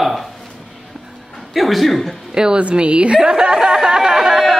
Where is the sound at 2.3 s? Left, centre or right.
Centre.